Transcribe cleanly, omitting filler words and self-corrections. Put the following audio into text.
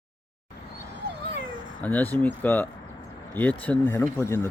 안녕하십니까. 예천 회룡포진으로.